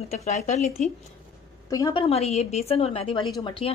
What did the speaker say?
तक फ्राई कर ली थी। तो यहाँ पर हमारी ये बेसन और मैदे वाली जो मठरियाँ